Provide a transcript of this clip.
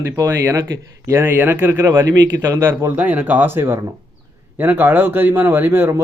இப்போ எனக்கு இருக்கிற வலிமைக்கு தகுந்தாற் போல் தான் எனக்கு ஆசை வரணும். எனக்கு அளவுக்கு அதிகமான வலிமை வரும்போது.